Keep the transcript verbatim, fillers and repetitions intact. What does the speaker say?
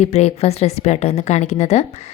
Breakfast recipe ആട്ടോ ഇന്ന് കാണിക്കുന്നത്.